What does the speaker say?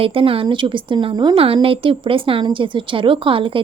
అయితే నాన్న చూపిస్తున్నాను. నాన్న అయితే ఇప్పుడే స్నానం చేసి వచ్చారు. కాళ్ళకైతే.